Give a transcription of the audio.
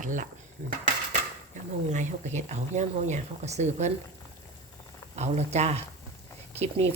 ละ ยามเฮาง่ายเฮาก็เฮ็ดเอา ยามเฮายากเฮาก็ซื้อเพิ่น เอาละจ้า คลิปนี้